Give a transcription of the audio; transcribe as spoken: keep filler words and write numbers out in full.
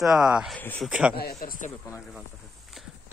Tak, szukamy. A ja teraz ciebie ponagrywam trochę.